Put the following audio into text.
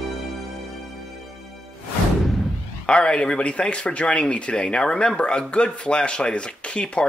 All right, everybody, thanks for joining me today. Now remember, a good flashlight is a key part